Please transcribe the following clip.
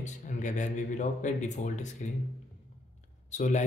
And then we will open default screen. So like.